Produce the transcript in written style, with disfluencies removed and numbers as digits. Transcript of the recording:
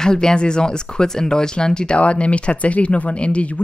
Nadelbeersaison ist kurz in Deutschland. Die dauert nämlich tatsächlich nur von Ende Juni.